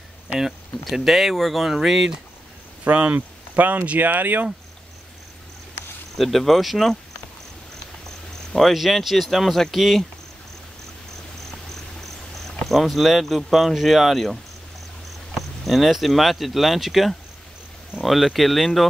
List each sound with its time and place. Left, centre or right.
0.4 s speech: centre
2.8 s speech: right
6.1 s speech: centre
8.5 s speech: centre
12.6 s speech: centre